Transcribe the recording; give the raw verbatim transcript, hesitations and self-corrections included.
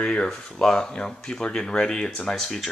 Or if a lot, you know, people are getting ready, it's a nice feature.